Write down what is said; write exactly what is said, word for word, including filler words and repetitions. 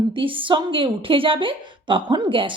খুন্তির সঙ্গে উঠে যাবে তখন গ্যাস।